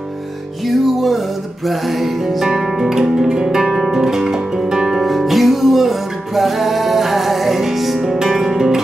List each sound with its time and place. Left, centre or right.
0.7 s music: centre